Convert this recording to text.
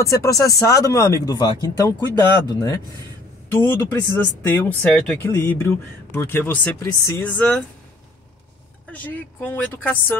Ser processado, meu amigo do VAC. Então, cuidado, né? Tudo precisa ter um certo equilíbrio, porque você precisa agir com educação.